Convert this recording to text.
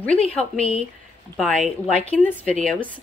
Really help me by liking this video,